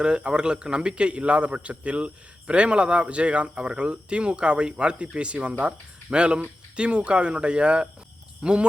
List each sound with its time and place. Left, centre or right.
0.0 s a man's voice: centre